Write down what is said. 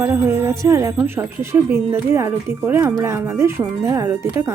করা হয়ে গেছে। আর এখন সবশেষে বৃন্দাদির আরতি করে আমরা আমাদের সন্ধ্যার আরতিটা।